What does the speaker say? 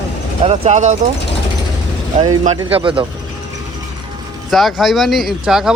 একটা চা দাও তো, এই মাটির কাপে দাও। চা খাইবানি? চা খাবা?